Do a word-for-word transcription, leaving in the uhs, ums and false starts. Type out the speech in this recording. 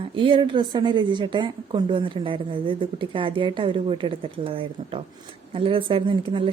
ഈ ഒരു ഡ്രസ്സാണ് രജിച്ചേട്ടൻ കൊണ്ടുവന്നിട്ടുണ്ടായിരുന്നത്. ഇത് കുട്ടിക്ക് ആദ്യമായിട്ട് അവർ പോയിട്ട് എടുത്തിട്ടുള്ളതായിരുന്നു കേട്ടോ. നല്ല രസമായിരുന്നു, എനിക്ക് നല്ല.